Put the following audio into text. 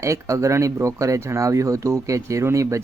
એક અગ્રણી બ્રોકરે જણાવ્યું હતું કે જીરુની.